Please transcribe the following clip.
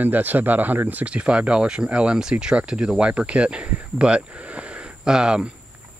That's about $165 from LMC Truck to do the wiper kit. But